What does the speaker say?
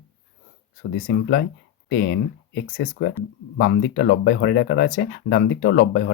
So this imply 10 x square, বাম দিকটা লব বাই হরের আকার আছে, ডান দিকটাও লব বাই হর।